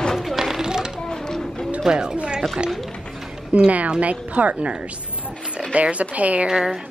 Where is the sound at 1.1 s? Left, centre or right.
Centre.